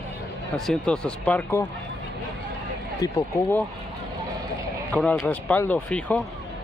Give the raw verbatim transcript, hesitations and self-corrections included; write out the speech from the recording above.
Asientos Sparco tipo cubo con el respaldo fijo.